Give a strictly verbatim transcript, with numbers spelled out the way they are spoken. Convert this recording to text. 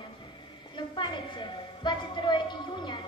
Но в памяти двадцать второе июня.